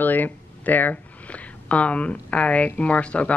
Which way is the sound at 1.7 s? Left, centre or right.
Left.